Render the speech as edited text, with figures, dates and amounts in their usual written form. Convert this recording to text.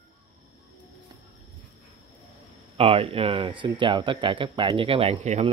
Rồi, xin chào tất cả các bạn nha các bạn. Thì hôm